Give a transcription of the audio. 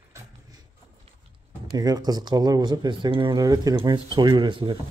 Agar qiziqqanlar bo'lsa, pastdagi nomerlarga telefon etib so'rayverasizlar.